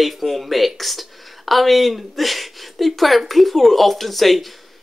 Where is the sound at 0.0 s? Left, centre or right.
Centre.